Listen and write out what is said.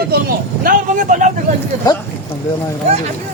Dormo. Na bangke banao.